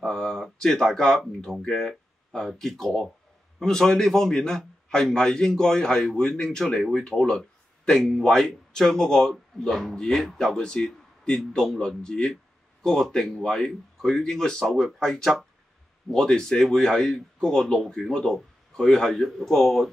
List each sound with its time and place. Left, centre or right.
0.0 s a man's voice: centre